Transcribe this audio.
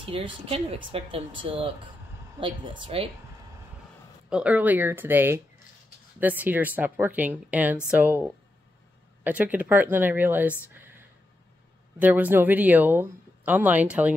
Heaters, you kind of expect them to look like this, right? Well, earlier today, this heater stopped working, and so I took it apart, and then I realized there was no video online telling